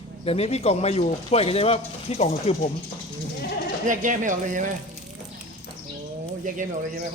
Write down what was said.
เดี๋ยวนี้พี่กองมาอยู่ช่วยกันใจว่าพี่กองคือผม แยกแยะไม่ออกเลยใช่ไหม โอ้แยกแยะไม่ออกเลยใช่ไหม